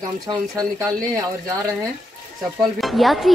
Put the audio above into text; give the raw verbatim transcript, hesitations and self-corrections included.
गमछा उमछा निकाल लिए और जा रहे हैं, चप्पल भी। यात्री।